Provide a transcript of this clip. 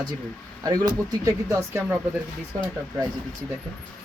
হাজির হই। আর এগুলো প্রত্যেকটা কিন্তু আজকে আমরা আপনাদেরকে ডিসকাউন্ট একটা প্রাইসে দিচ্ছি। দেখেন।